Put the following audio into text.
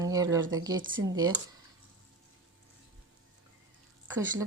Yerlerde geçsin diye. Kışlık.